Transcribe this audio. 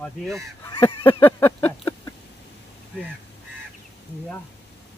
Ideal. Yeah. Yeah.